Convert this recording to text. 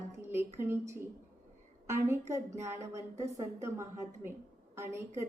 लेखणीची अनेक ज्ञानवंत संत महात्मे, अनेक.